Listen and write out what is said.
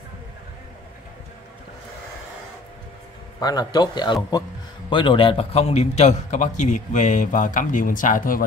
Bác nào chốt thì ở toàn quốc với đồ đẹp và không điểm trừ, các bác chỉ việc về và cắm điện mình xài thôi. Và.